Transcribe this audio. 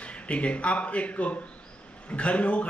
ठीक है, आप एक घर में हो,